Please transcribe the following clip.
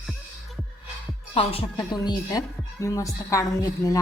पाहू शकता तुम्ही इथं मी मस्त काढून घेतलेला.